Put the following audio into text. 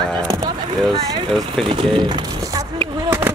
It was pretty good.